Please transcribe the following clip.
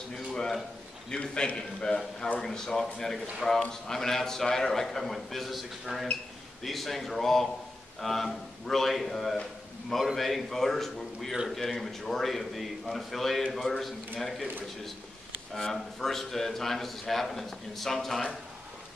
New thinking about how we're going to solve Connecticut's problems. I'm an outsider. I come with business experience. These things are all really motivating voters. We are getting a majority of the unaffiliated voters in Connecticut, which is the first time this has happened in some time.